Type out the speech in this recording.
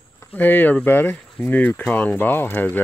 Hey everybody, new Kong Ball has